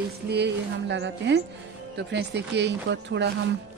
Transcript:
इसलिए ये हम लगाते हैं। तो फ्रेंड्स देखिए यहीं पर थोड़ा हम